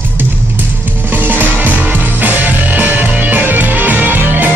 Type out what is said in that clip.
(no speech)